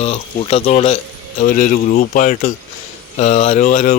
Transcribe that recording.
കൂട്ടത്തോടെ അവരൊരു ഗ്രൂപ്പായിട്ട് അരോഹരം.